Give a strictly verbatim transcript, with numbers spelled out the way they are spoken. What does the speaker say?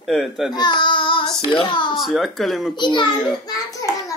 Evet hadi. Aa, siyah, siyah kalemi kullanıyor. Lütfen.